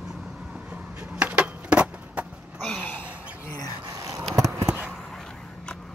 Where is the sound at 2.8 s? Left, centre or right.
Left.